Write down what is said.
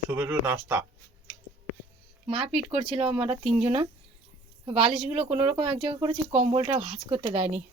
শুভ নাস্তা। মারপিট করছিলাম আমরা তিনজনা, বালিশগুলো কোনো রকম এক জায়গায় করেছি, কম্বলটা ভাঁজ করতে দেয়নি।